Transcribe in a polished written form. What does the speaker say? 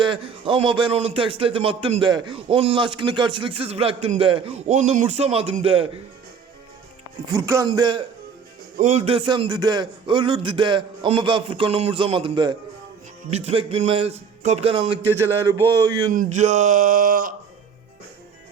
Ama ben onu tersledim attım de. Onun aşkını karşılıksız bıraktım de. Onu umursamadım de. Furkan de öl desem de ölürdü de ama ben Furkan'ı umursamadım de. Bitmek bilmez kapkaranlık geceler boyunca.